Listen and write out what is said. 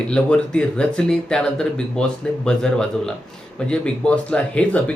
लगोरी ती रचली. त्यानंतर बिग बॉसने बजर वाजवला. म्हणजे बिग बॉसला हेच.